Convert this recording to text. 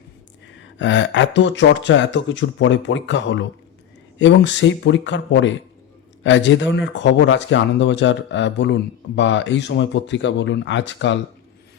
এত চর্চা, এত কিছুর পরে পরীক্ষা হলো এবং সেই পরীক্ষার পরে যে ধরনের খবর আজকে আনন্দবাজার বলুন বা এই সময় পত্রিকা বলুন, আজকাল।